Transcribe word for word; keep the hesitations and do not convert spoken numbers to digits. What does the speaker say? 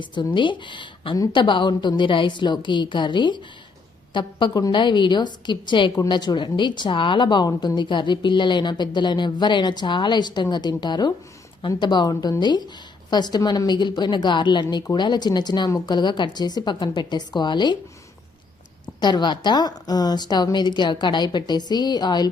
ఇస్తుంది. అంత బాగుంటుంది రైస్లోకి ఈ కర్రీ. తప్పకుండా ఈ వీడియో స్కిప్ చేయకుండా చూడండి, చాలా బాగుంటుంది కర్రీ. పిల్లలైనా పెద్దలైనా ఎవరైనా చాలా ఇష్టంగా తింటారు, అంత బాగుంటుంది. ఫస్ట్ మనం మిగిలిపోయిన గారెలన్నీ కూడా అలా చిన్న చిన్న ముక్కలుగా కట్ చేసి పక్కన పెట్టేసుకోవాలి. తర్వాత స్టవ్ మీద కడాయి పెట్టేసి ఆయిల్.